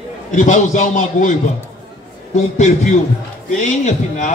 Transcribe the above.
Ele vai usar uma goiva com um perfil bem afinado.